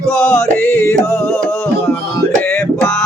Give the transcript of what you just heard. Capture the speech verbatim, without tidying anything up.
করিও, আমারে।